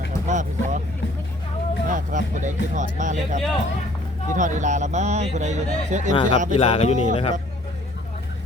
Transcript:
มาพี่บอ มาครับผู้ใดคิดฮอดมาเลยครับ คิดฮอดอีลาละมั้งผู้ใดอยู่เสียง มาครับอีลาก็อยู่นี่นะครับ